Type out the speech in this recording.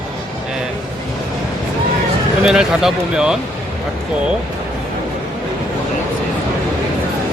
예. 화면을 닫아보면 닫고.